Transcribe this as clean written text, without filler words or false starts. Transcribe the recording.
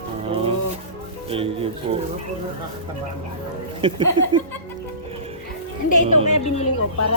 Ah, thank you po. Hindi, ito kaya binili ko para.